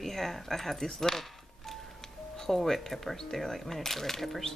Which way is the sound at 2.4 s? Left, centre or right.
Centre.